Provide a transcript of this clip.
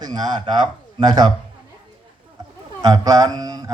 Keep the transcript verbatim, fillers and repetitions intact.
ซึ่งอาดับนะครับ อ่ากลาน